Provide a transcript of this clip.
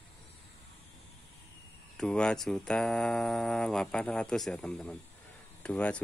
2.800.000 ya teman-teman. 2.